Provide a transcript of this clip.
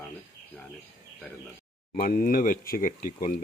ആണ് ഞാൻ തരുന്നത്. മണ്ണ് വെച്ച് കെട്ടിക്കൊണ്ട്.